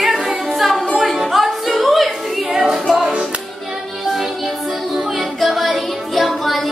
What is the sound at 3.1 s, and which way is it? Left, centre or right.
Music, right.